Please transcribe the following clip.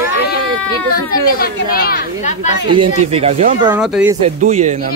Identificación, pero no te dice Duye.